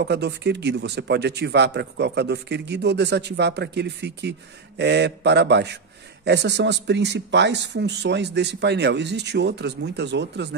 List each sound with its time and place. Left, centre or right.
0.0 s speech: right